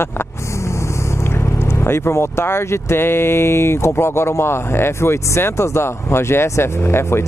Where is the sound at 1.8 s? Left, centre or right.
Left.